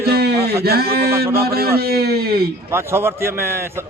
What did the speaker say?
જય માતાજી. 5-6 વર્ષથી અમે.